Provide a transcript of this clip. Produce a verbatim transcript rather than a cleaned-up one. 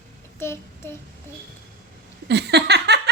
T, T, T.